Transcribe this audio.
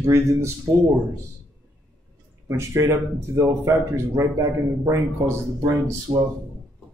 Breathed in the spores. Went straight up into the olfactories and right back into the brain, causes the brain to swell.